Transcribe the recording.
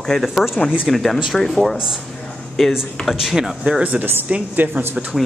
Okay, the first one he's going to demonstrate for us is a chin-up. There is a distinct difference between